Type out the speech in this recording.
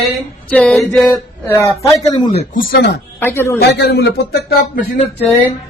এই যে পাইকারি মূল্যে, খুচরা না, পাইকারি মূল্যে। পাইকারি মূল্যে প্রত্যেকটা মেশিনের চেইন।